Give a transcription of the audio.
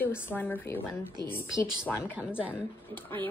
Do a slime review when the peach slime comes in.